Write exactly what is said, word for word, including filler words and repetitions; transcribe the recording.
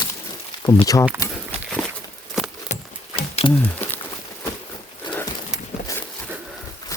ผมไม่ชอบ อืม